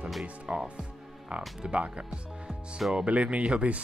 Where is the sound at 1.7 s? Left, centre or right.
Right.